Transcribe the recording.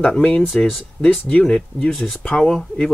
That means is this unit uses power even.